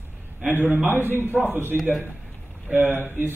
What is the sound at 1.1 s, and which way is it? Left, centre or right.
Speech, right.